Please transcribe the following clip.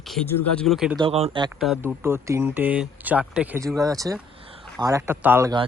খেজুর গাছগুলো কেটে দাও, কারণ একটা দুটো তিনটে চারটে খেজুর গাছ আছে আর একটা তাল গাছ।